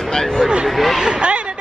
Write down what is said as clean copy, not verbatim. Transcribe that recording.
Ain't it?